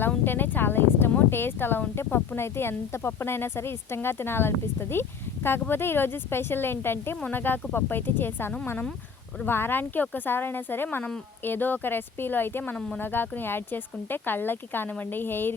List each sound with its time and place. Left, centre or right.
0.3 s speech: left